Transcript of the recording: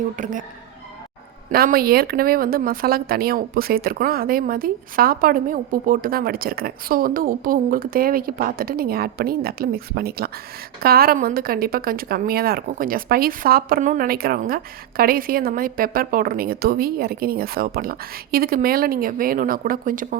விட்ருங்க. நாம் ஏற்கனவே வந்து மசாலாவுக்கு தனியாக உப்பு சேர்த்துருக்குறோம். அதே மாதிரி சாப்பாடுமே உப்பு போட்டு தான் வடிச்சிருக்கிறேன். ஸோ வந்து உப்பு உங்களுக்கு தேவைக்கு பார்த்துட்டு நீங்கள் ஆட் பண்ணி இந்த இடத்துல மிக்ஸ் பண்ணிக்கலாம். காரம் வந்து கண்டிப்பாக கொஞ்சம் கம்மியாக தான் இருக்கும். கொஞ்சம் ஸ்பைஸ் சாப்பிட்ணுன்னு நினைக்கிறவங்க கடைசியாக இந்த மாதிரி பெப்பர் பவுடர் நீங்கள் தூவி இறக்கி நீங்கள் சர்வ் பண்ணலாம். இதுக்கு மேலே நீங்கள் வேணும்னா கூட கொஞ்சமாக.